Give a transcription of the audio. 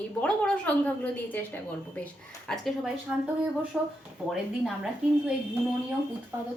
এই বড় বড় সংখ্যাগুলো দিয়ে চেষ্টা করব। বেশ, আজকে সবাই শান্ত হয়ে বসো। পরের দিন আমরা কিন্তু এই গুণনীয়ক উৎপাদক।